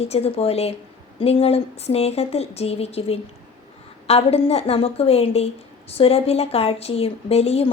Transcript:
സ്നേഹിച്ചതുപോലെ നിങ്ങളും സ്നേഹത്തിൽ ജീവിക്കുവിൻ. അവിടുന്ന് നമുക്ക് വേണ്ടി സുരഭില കാഴ്ചയും ബലിയുമായി.